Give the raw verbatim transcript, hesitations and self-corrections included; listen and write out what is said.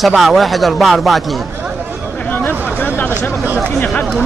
سبعة واحد أربعة أربعة اتنين. إحنا هنرفع الكلام ده على شبكة اليقين يا حاج.